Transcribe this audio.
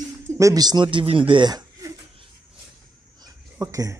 Maybe it's not even there. Okay.